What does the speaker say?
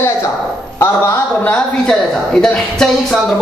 3، 4 ضربناها في 3، إذا حتى x غنضربوها.